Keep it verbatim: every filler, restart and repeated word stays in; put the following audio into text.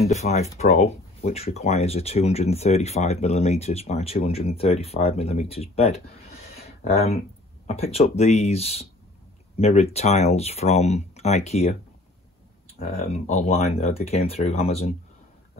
Ender five Pro, which requires a two hundred thirty-five millimeters by two hundred thirty-five millimeters bed. Um, I picked up these mirrored tiles from IKEA um, online. They came through Amazon.